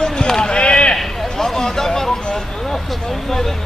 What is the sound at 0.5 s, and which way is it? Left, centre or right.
Chop, left.